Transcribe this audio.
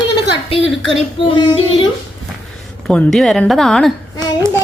ഇങ്ങനെ കട്ട് ചെയ്തെടുക്കണേ, പൊന്തി വരും. പൊന്തി വരേണ്ടതാണ്.